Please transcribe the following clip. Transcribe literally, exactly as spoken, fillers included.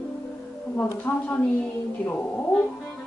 한 번 더 천천히 뒤로.